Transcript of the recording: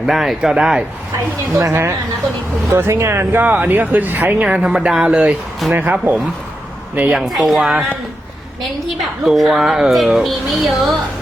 ได้ก็ได้ ใครที่เน้นตัวใช้งานนะตัวนี้คุ้ม ตัวใช้งานก็อันนี้ก็คือใช้งานธรรมดาเลยนะครับผม ในอย่างตัว ใช้งานเน้นที่แบบลูกค้า ตัว budget มีไม่เยอะ